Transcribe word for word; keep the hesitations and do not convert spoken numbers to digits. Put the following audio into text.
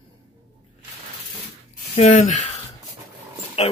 And I